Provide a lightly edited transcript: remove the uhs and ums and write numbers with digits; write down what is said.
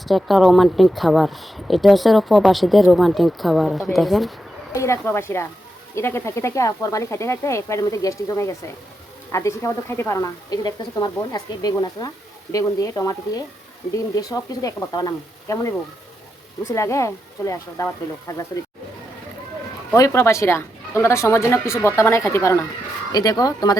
একটা রোমান্টিক খাবার, এটা হচ্ছে প্রবাসীদের রোমান্টিক খাবার। দেখেন ইরাক প্রবাসীরা ইরাকে থাকে থাকে ফরমালি খাইতে খাইতে পেটের মধ্যে গ্যাস্ট্রিক জমে গেছে, আর দেশি খাবার তো খাইতে পারো না। এই যে দেখতেছো তোমার বোন আজকে বেগুন আছে না, বেগুন দিয়ে টমেটো দিয়ে ডিম দিয়ে সব কিছু দিয়ে একটা ভর্তা বানাম, কেমন নেবো রুচি লাগে? চলে আসো, দাওয়াত পেলো খাগড়াছড়ি। ওই প্রবাসীরা, তোমরা তো সময়ের জন্য কিছু ভর্তা বানায় খাইতে পারো না। এই দেখো তোমাদের।